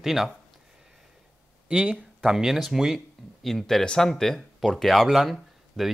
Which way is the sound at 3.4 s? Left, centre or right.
Centre.